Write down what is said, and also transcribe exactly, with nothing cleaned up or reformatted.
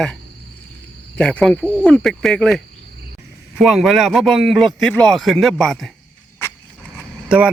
จากฟังพูนเป๊กๆเลย พ่วงไปแล้วมาเบิ่งรถติดล้อขึ้นเด้อบาดนี่ แต่ว่า